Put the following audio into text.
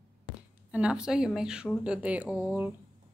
And after you make sure that they all